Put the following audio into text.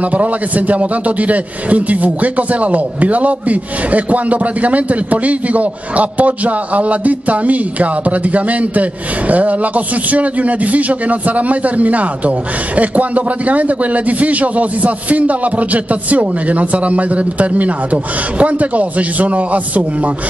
Una parola che sentiamo tanto dire in TV. Che cos'è la lobby? La lobby è quando praticamente il politico appoggia alla ditta amica praticamente la costruzione di un edificio che non sarà mai terminato, è quando praticamente quell'edificio si sa fin dalla progettazione che non sarà mai terminato. Quante cose ci sono a somma?